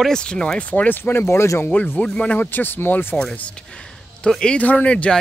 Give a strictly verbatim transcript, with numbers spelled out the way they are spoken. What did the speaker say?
Forest নয়, forest মানে বড় জঙ্গল, উড মানে হচ্ছে স্মল ফরেস্ট। তো এই ধরনের জায়গা।